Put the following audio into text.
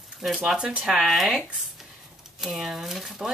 There's lots of tags and a couple of